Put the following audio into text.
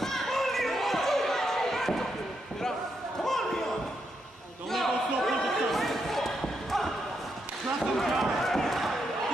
Don't let those slow punches come. Trust him, John.